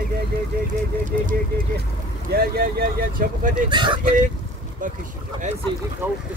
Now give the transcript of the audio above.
Gel gel gel gel gel gel gel gel gel. Gel gel gel gel çabuk hadi. Hadi gelin. Bakın şimdi en sevdiğim tavuktur.